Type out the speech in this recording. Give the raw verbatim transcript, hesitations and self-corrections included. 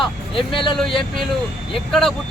ఎమ్మెల్యేలు, ఎంపీలు ఎక్కడ.